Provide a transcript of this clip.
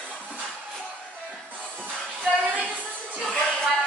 But really just listen to your body. Like.